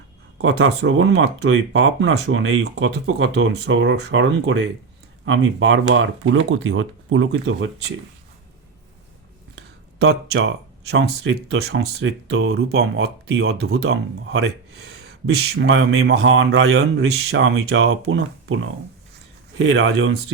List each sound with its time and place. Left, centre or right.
0.4 s speech: right
10.0 s speech: right
19.5 s speech: right